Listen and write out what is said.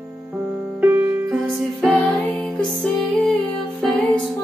'Cause if I could see your face.